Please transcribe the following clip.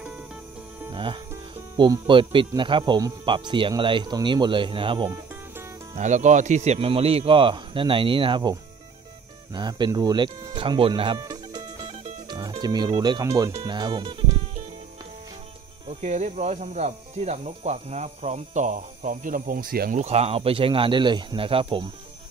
นะ ปุ่มเปิดปิดนะครับผมปรับเสียงอะไรตรงนี้หมดเลยนะครับผม นะแล้วก็ที่เสียบ memory ก็ด้านในนี้นะครับผม นะเป็นรูเล็กข้างบนนะครับ นะจะมีรูเล็กข้างบนนะครับผม โอเคเรียบร้อยสำหรับที่ดักนกกวักนะพร้อมต่อพร้อมชุดลำโพงเสียงลูกค้าเอาไปใช้งานได้เลยนะครับผม